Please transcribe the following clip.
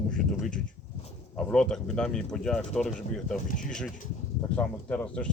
Musi to wyczuć. A w lotach bynajmniej poniedziałek, wtorek, żeby ich tam wyciszyć. Tak samo jak teraz też.